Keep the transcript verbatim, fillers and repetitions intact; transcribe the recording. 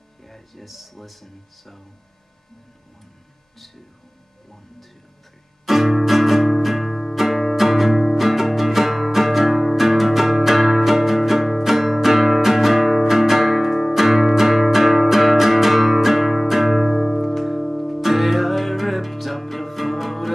Yeah, just listen. So, one, two, one, two, three. Day I ripped up your photo.